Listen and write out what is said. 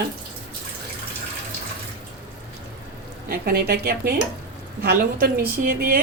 এখন এটাকে আপনি ভালো মতন মিশিয়ে দিয়ে।